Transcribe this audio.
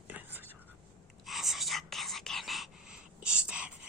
En sıcak gezegeni işte.